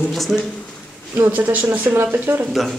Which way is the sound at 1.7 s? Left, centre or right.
Right.